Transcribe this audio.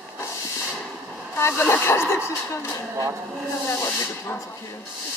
Tak, bo na każdej przeszkodzie. Ładnie go.